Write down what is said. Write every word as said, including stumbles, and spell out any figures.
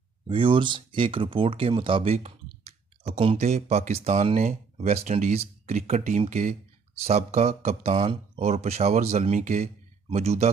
Viewers, एक report के मुताबिक हुकूमत पाकिस्तान ने West Indies cricket team के साबका कप्तान और पेशावर ज़ल्मी के मौजूदा।